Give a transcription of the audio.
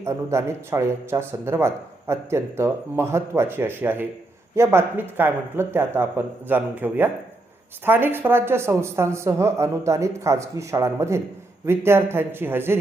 अनुदानित शाळेच्या संदर्भात अत्यंत महत्त्वाची अशी आहे. या बातमीत काय म्हटलं ते आता आपण जाणून घेऊया. स्थानिक स्वराज्य संस्थांसह अनुदानित खाजगी शाळांमधील विद्यार्थ्यांची हजेरी.